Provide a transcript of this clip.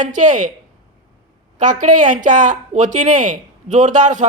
यांचे काकडे यांच्या वतीने जोरदार स्वागत.